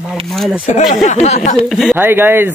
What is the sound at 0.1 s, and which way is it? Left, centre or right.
Speech, centre.